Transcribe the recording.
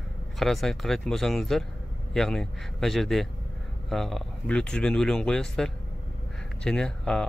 Қарайтын болсаңыздар, яғни мына жерде Bluetooth-бен өлең қоясыздар және.